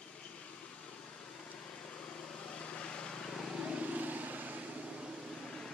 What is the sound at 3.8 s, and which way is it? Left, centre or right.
Vehicle, right.